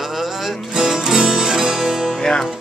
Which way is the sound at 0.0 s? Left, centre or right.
Centre.